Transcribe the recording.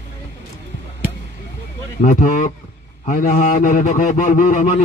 Naithok. Haino hai naithotok khe ball bui romani.